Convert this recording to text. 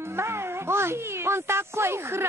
Ой, он такой храбрый.